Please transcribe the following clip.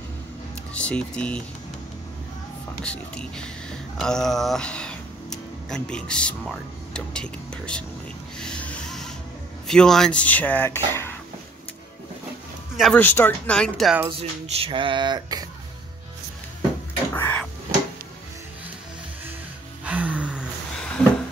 Safety. Fuck safety. I'm being smart. Don't take it personally. Fuel lines, check. Never start 9,000, check.